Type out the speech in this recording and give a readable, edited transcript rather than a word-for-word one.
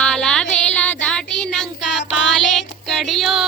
పాలవేల దాటినంక పాలెక్కడియో.